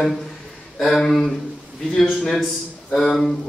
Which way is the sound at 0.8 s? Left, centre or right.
Centre.